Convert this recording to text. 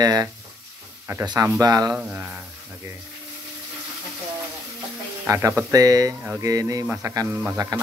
Ada sambal. Nah, oke. Ada pete. Oke, ini masakan